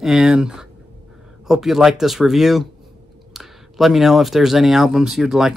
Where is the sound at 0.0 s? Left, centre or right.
Centre.